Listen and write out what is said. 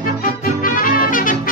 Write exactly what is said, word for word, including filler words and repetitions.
(no speech)